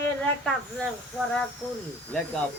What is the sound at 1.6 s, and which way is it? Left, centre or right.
Speech, left.